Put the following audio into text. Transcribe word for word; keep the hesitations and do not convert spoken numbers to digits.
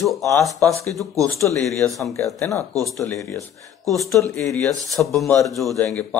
जो आसपास के जो कोस्टल एरियाज हम कहते हैं ना, coastal areas coastal areas submerge हो जाएंगे।